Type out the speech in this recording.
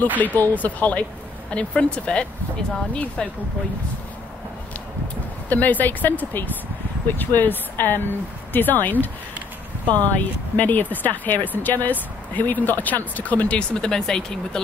Lovely balls of holly, and in front of it is our new focal point, the mosaic centrepiece, which was designed by many of the staff here at St Gemma's, who even got a chance to come and do some of the mosaicing with the